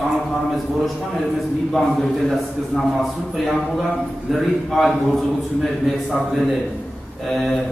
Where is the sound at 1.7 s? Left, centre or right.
Centre.